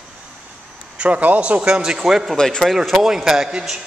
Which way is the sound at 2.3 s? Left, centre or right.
Centre.